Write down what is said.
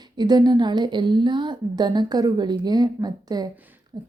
ಇದನ್ನು ನಾಳೆ ಎಲ್ಲ ದನಕರುಗಳಿಗೆ ಮತ್ತು.